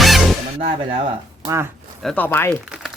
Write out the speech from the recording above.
แต่มันได้ไปแล้วอ่ะ มาเดี๋ยวต่อไป